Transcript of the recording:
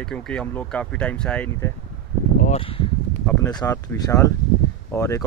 क्योंकि हम लोग काफ़ी टाइम से आए नहीं थे। और अपने साथ विशाल और एक।